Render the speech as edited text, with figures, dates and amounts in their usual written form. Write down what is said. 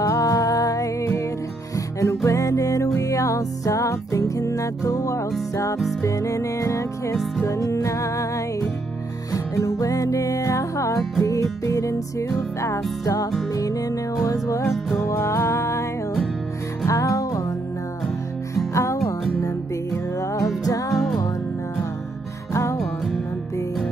And when did we all stop thinking that the world stopped spinning in a kiss goodnight? And when did our heartbeat beating too fast stop meaning it was worth the while? I wanna be loved. I wanna be.